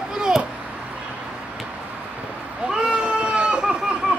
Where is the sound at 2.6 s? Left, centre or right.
Centre.